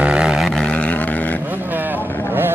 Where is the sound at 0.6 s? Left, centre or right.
Centre.